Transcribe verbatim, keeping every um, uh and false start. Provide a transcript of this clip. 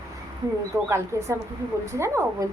হুম, তো কালকে এসে আমাকে কি বলছে জানো? বলছে।